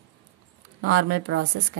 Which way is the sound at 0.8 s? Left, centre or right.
Right.